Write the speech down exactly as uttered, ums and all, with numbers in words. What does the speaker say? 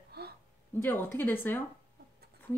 이제 어떻게 됐어요?